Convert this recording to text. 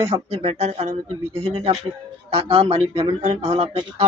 সবচেয়ে বেটার। কারণ হচ্ছে বিকাশে যদি আপনি টাকা মানি পেমেন্ট করেন তাহলে আপনাকে।